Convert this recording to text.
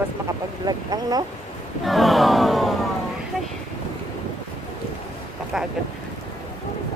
Makapag-vlog lang, no? Ay. Kapagod.